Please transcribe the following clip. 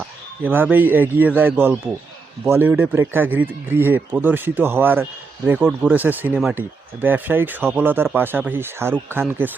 এভাবেই এগিয়ে যায় গল্প। বলিউডে প্রেক্ষাগৃহে প্রদর্শিত হওয়ার রেকর্ড গড়েছে সিনেমাটি। ব্যবসায়িক সফলতার পাশাপাশি শাহরুখ খানকে।